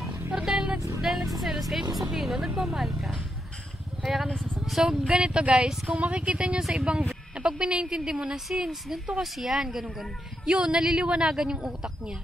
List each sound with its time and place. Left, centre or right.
0.4 s vehicle: centre
1.0 s speech: centre
4.0 s speech: centre
4.6 s a sound: centre
5.0 s a woman's voice: centre
6.8 s a woman's voice: centre
7.3 s a woman's voice: right
8.8 s a woman's voice: centre